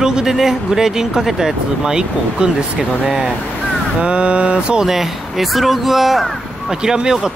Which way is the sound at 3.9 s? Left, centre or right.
Right.